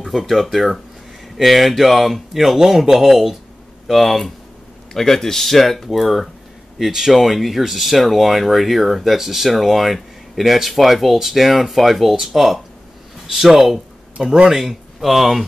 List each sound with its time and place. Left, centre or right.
0.0 s speech: centre
14.1 s speech: centre
14.5 s speech: centre